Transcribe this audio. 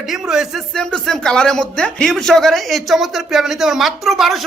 ডিম রয়েছে same to same কালারের মধ্যে। ডিম সহকারে এই চমৎকার পেয়ারা নিতে পারেন মাত্র 1200।